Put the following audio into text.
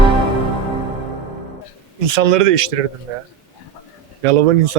İnsanları değiştirirdim ya. Yalovan'ın.